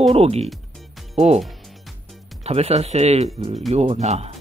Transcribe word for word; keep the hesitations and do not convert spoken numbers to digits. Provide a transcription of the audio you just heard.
オロギを食べさせるような。